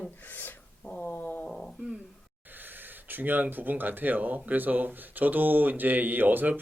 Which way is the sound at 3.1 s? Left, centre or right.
Right.